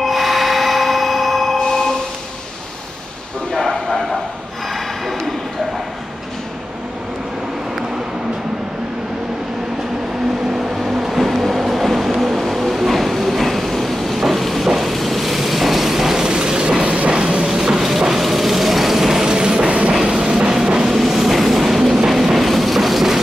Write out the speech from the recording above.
扉が閉まります。ご注意ください。